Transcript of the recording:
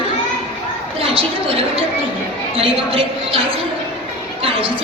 प्राचीला बरं वाटत नाही. अरे बापरे, काय झालं? काळजीचं.